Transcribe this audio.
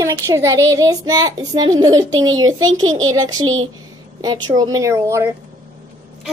Make sure that it is not, it's not another thing that you're thinking. It's actually natural mineral water.